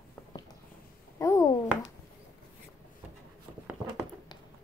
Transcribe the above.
Oh.